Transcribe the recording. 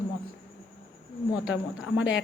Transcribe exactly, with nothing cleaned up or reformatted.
মতামত। আমার এক।